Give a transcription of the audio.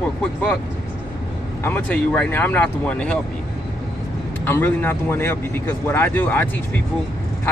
For a quick buck, I'm gonna tell you right now, I'm not the one to help you. I'm really not the one to help you, because what I do, I teach people how